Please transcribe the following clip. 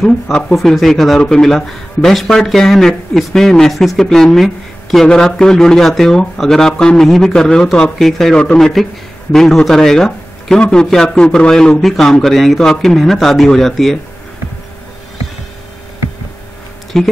Through आपको फिर से 1000 रुपये मिला। बेस्ट पार्ट क्या है नेट इसमें नेस्फिस के प्लान में कि अगर आप केवल जुड़ जाते हो, अगर आप काम नहीं भी कर रहे हो तो आपके एक side automatic build होता रहेगा। क्यों? क्योंकि आपके ऊपर वाले लोग भी काम कर जाएंगे, तो आपकी मेहनत आधी हो जाती है, ठीक है।